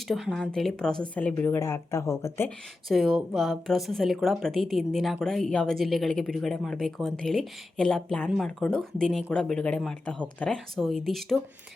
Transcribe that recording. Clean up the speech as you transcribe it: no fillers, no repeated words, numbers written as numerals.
ಇಷ್ಟು ಹಣ ಅಂತೇಳಿ ಪ್ರಾಸೆಸ್ಸಲ್ಲಿ ಬಿಡುಗಡೆ ಆಗ್ತಾ ಹೋಗುತ್ತೆ. ಸೊ ಪ್ರಾಸೆಸ್ಸಲ್ಲಿ ಕೂಡ ಪ್ರತಿ ದಿನ ಕೂಡ ಯಾವ ಜಿಲ್ಲೆಗಳಿಗೆ ಬಿಡುಗಡೆ ಮಾಡಬೇಕು ಅಂಥೇಳಿ ಎಲ್ಲ ಪ್ಲ್ಯಾನ್ ಮಾಡಿಕೊಂಡು ದಿನೇ ಕೂಡ ಬಿಡುಗಡೆ ಮಾಡ್ತಾ ಹೋಗ್ತಾರೆ. ಸೊ ಇದಿಷ್ಟು.